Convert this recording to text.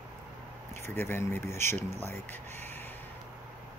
forgiven. Maybe I shouldn't like.